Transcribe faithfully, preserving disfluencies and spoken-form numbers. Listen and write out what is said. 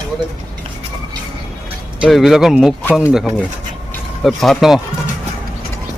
এই এইবিলাকৰ মুখখন দেখাব। এই ভাত নামা।